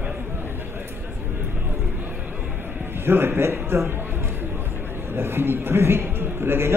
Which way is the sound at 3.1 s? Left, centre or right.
Right.